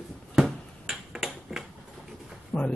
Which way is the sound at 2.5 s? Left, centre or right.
Centre.